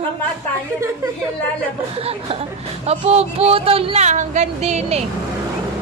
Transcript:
Kamatayan, hindi lalabas. Mapuputol na hanggang din eh.